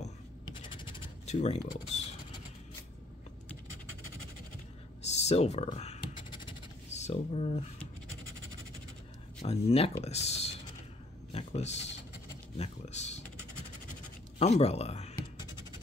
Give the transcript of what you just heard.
Two rainbows. Silver. Silver. A necklace. Necklace. Necklace. Umbrella.